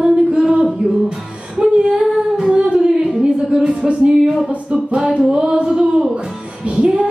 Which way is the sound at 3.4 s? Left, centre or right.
Right.